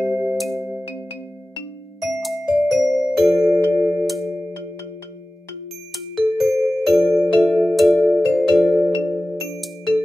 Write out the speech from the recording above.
(no speech)